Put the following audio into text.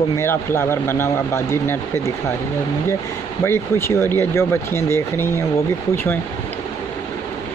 मेरा फ्लावर बना हुआ बाजी नेट पे दिखा रही है। मुझे बड़ी खुशी हो रही है, जो बच्चियाँ देख रही हैं वो भी खुश हुए।